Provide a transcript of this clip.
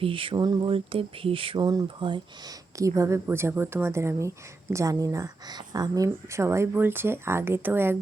ভীষণ বলতে ভীষণ ভয়, কীভাবে বোঝাবো তোমাদের আমি জানি না। আমি সবাই বলছে আগে তো এক।